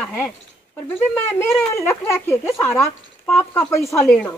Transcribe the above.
है। पर बेबे, मैं मेरे लिख रखे के सारा पाप का पैसा लेना।